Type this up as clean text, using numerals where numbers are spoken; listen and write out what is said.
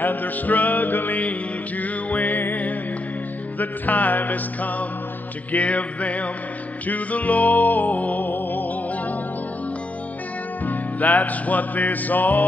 And they're struggling to win. The time has come to give them to the Lord. That's what this all.